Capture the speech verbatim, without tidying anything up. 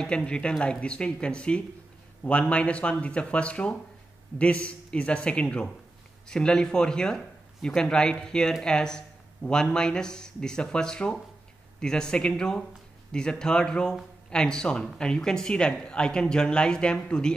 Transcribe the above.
Can written like this way. You can see one minus one, this is the first row, this is the second row. Similarly for here, you can write here as one minus, this is the first row, this is the second row, this is the third row, and so on. And you can see that I can generalize them to the